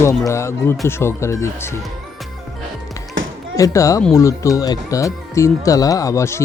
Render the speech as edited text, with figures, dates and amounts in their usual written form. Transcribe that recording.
আমরা গুরুত্ব সহকারে দেখছি। এটা মূলত একটা তিনতলা আবাসিক।